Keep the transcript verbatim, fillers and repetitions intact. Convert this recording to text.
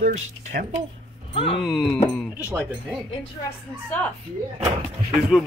Temple? Huh. Mm. I just like the name. Interesting stuff. Yeah. These were